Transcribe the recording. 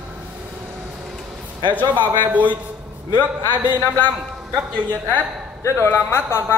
Hệ số bảo vệ bụi nước IP55, cấp chịu nhiệt F, chế độ làm mát toàn.